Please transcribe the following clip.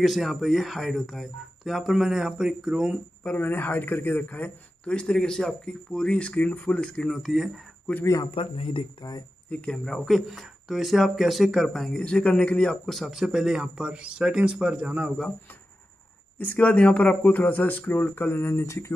से यहाँ पर ये हाइड होता है। तो यहाँ पर मैंने यहाँ पर क्रोम पर मैंने हाइड करके रखा है। तो इस तरीके से आपकी पूरी screen full screen होती है, कुछ भी यहाँ पर नहीं दिखता है ये कैमरा। ओके, तो इसे आप कैसे कर पाएंगे? इसे करने के लिए आपको सबसे पहले यहाँ पर सेटिंग्स पर जाना होगा। इसके बाद यहाँ पर आपको थोड़ा सा स्क्रॉल कर लेना है नीचे की।